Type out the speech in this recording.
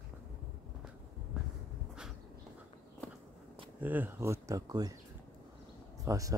Вот такой фасад.